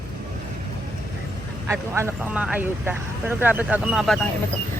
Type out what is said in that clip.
At kung ano pang mga ayuda. Pero grabe talaga mga batang ito.